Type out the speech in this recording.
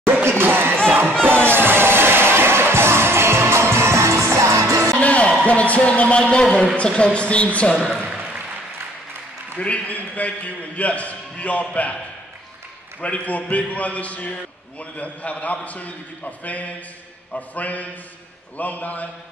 Recognize I'm back. Now, I'm going to turn the mic over to Coach Steve Turner. Good evening, thank you, and yes, we are back. Ready for a big run this year. We wanted to have an opportunity to get our fans, our friends, alumni,